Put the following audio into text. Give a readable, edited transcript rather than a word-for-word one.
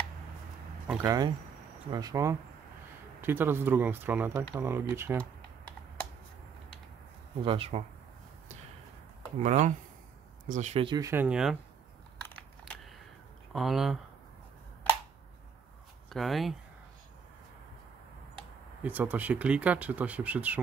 Ok, weszło. Czyli teraz w drugą stronę, tak? Analogicznie. Weszło. Dobra. Zaświecił się? Nie. Ale... Ok. I co, to się klika, czy to się przytrzymuje?